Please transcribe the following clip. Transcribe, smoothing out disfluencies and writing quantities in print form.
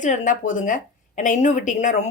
இருந்தால் போதுங்க. ஏன்னா இன்னும் விட்டிங்கன்னா ரொம்ப